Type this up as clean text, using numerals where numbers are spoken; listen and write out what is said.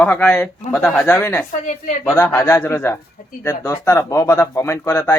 હકાય બધા હજાવીને બધા હાજા જ રજા. તે દોસ્તાર બહુ બધા કોમેન્ટ કરે તા.